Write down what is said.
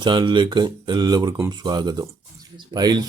ചാനലിലേക്ക് എല്ലാവർക്കും സ്വാഗതം. പൈൽസ്.